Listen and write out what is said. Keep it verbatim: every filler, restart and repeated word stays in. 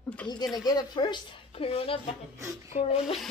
You gonna get it first? Corona. Corona.